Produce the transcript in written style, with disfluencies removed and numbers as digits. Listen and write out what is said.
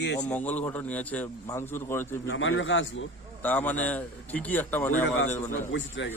মঙ্গল ঘট নিয়েছে, ভাঙচুর করেছে, তা মানে ঠিকই একটা মানে আমাদের মানে।